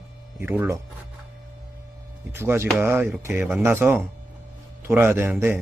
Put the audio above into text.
이 롤러, 이 두 가지가 이렇게 만나서 돌아야 되는데,